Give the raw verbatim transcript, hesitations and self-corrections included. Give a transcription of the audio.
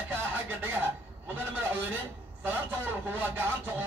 Ka ah xagga dhegaha. Mudane madaxweyne, salaanta ururku waa gacanta oo.